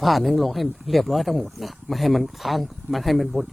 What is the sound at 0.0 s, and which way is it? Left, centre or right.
Speech, centre.